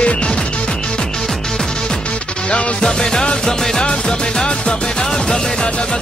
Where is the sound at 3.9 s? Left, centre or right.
Left.